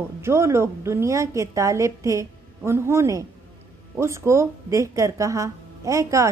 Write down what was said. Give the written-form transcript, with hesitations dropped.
जो लोग दुनिया के तालिब थे उन्होंने उसको देखकर कहा, ऐ काश।